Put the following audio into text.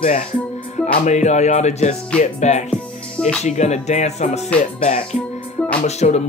That. I'ma need all y'all to just get back. If she gonna dance, I'ma sit back. I'ma show the.